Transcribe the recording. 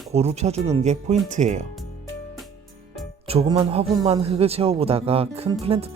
고루 펴주는 게 포인트예요. 조그만 화분만 흙을 채워보다가 큰 플랜트.